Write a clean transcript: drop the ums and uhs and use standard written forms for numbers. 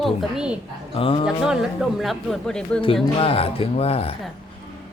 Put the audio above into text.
งก็มี อ๋อ อยากนอนล้มรับโลดบ่ได้เบิ่งหยัง ถึงว่าถึงว่า ค่ะ